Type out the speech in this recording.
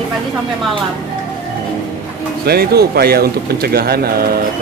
Pagi sampai malam. Selain itu upaya untuk pencegahan.